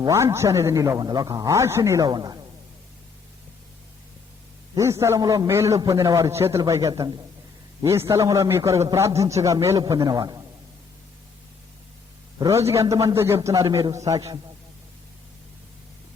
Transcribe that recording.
వాంఛ అనేది నీలో ఉండాలి, ఒక ఆశ నీలో ఉండాలి. ఈ స్థలంలో మేలులు పొందిన వారు చేతులు పైకెత్తండి. ఈ స్థలంలో మీ కొరకు ప్రార్థించగా మేలు పొందినవారు రోజుకి ఎంతమందితో చెప్తున్నారు మీరు సాక్షి?